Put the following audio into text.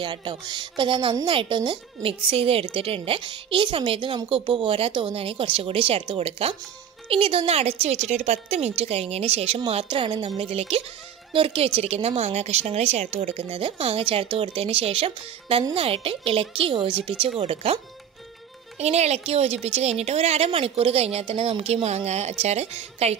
കേട്ടോ. അപ്പോൾ അതാ നന്നായിട്ടൊന്ന് മിക്സ് ചെയ്ത് എടുത്തിട്ടുണ്ട്. ഈ സമയത്ത് നമുക്ക് ഉപ്പ് പോരാ തോന്നുകയാണെങ്കിൽ കുറച്ചുകൂടി ചേർത്ത് കൊടുക്കാം. ഇനി ഇതൊന്ന് അടച്ച് വെച്ചിട്ട് ഒരു 10 മിനിറ്റ് കഴിഞ്ഞതിന് ശേഷം മാത്രമാണ് നമ്മളിതിലേക്ക് നുറുക്കി വെച്ചിരിക്കുന്ന മാങ്ങ കഷ്ണങ്ങൾ ചേർത്ത് കൊടുക്കുന്നത്. മാങ്ങ ചേർത്ത് കൊടുത്തതിന് ശേഷം നന്നായിട്ട് ഇളക്കി യോജിപ്പിച്ച് കൊടുക്കാം. ഇങ്ങനെ ഇളക്കി യോജിപ്പിച്ച് കഴിഞ്ഞിട്ട് ഒരു അരമണിക്കൂർ കഴിഞ്ഞാൽ തന്നെ നമുക്ക് ഈ മാങ്ങ അച്ചാർ കഴിക്കാൻ.